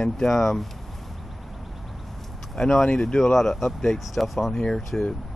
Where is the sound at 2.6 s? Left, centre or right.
Centre.